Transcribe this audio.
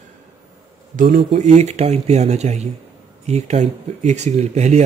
दोनों को एक टाइम पे आना चाहिए, एक टाइम एक सिग्नल पहले।